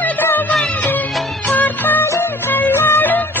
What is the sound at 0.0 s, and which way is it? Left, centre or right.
Music, left.